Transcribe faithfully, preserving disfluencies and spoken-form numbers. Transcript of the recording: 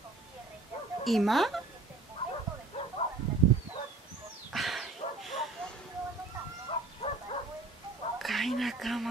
Ima? Ay. Kaynakama.